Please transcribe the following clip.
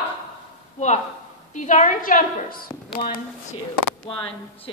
Walk. These aren't jumpers. 1, 2, 1, 2.